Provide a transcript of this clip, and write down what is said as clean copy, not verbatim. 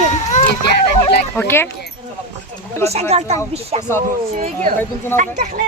Okay. ताई, तुमचं नाव काय?